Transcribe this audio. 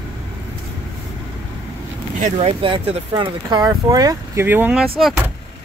Head right back to the front of the car for you. Give you one last look.